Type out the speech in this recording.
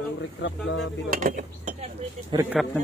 Riprap na binato. Riprap na.